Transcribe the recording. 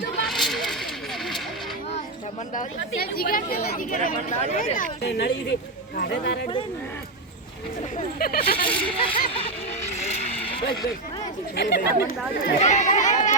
નળી કાઢે તારે. બસ બસ.